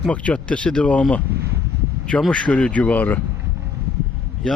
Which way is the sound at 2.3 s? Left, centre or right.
Centre.